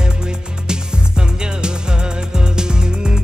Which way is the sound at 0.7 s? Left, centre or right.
Right.